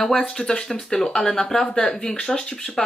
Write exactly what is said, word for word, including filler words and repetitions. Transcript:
łez czy coś w tym stylu, ale naprawdę w większości przypadków